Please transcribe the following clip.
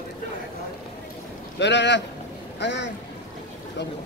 Đây đây đây. Anh.